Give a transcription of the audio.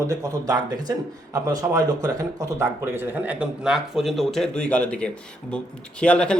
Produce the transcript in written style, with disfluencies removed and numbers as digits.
মধ্যে কত দাগ দেখেছেন আপনারা সবাই লক্ষ্য রাখেন কত দাগ পড়ে গেছে দেখেন, একদম নাক পর্যন্ত উঠে দুই গালের দিকে। খেয়াল রাখেন।